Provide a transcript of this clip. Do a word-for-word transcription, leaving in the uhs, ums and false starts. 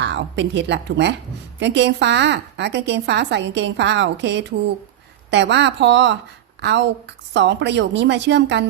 าวเป็นเท็จละถูกไหมกางเกงฟ้าอ่ะกางเกงฟ้าใส่กางเกงฟ้าอ่ะโอเคถูก แต่ว่าพอเอาสองประโยคนี้มาเชื่อมกัน